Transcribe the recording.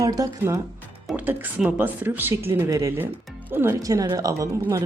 Bardakla orta kısma bastırıp şeklini verelim. Bunları kenara alalım. Bunları